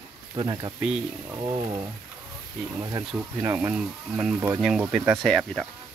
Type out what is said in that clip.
ໂຕນັ້ນກໍປີ້ງ ໂອ້ ປີ້ງບໍ່ທັນສຸກພີ່ນ້ອງ ມັນຍັງບໍ່ເປັນຕາແຊບຢູ່ດອກ.